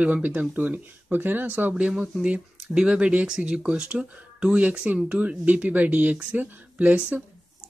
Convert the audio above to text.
పంపిద్దాం 2ని, ఓకేనా? సో అప్పుడు ఏమవుతుంది? Dy by dx is equals to 2x into dp by dx plus.